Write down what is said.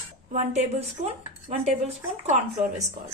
1 table spoon corn flour వేసుకోవాలి.